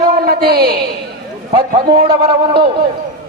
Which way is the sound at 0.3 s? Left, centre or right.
Right.